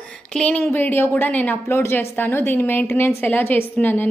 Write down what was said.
Cleaning video కూడా నేను upload చేస్తాను, దీని మెయింటెనెన్స్ ఎలా చేస్తున్నానని.